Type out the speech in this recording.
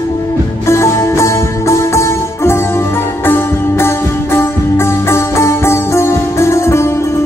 (no speech)